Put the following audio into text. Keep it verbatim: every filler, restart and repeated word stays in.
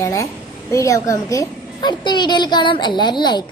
Video ഒക്കെ നമുക്ക് അടുത്ത വീഡിയോയിൽ കാണാം. എല്ലാവരും ലൈക്ക്.